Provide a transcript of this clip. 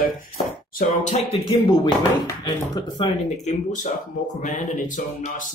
So I'll take the gimbal with me and put the phone in the gimbal so I can walk around and it's all nice.